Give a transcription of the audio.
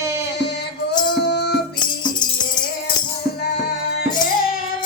ગોપીએ ફૂલડે.